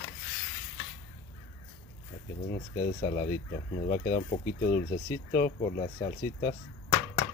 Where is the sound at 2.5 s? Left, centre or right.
Centre.